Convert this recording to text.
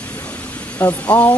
Of all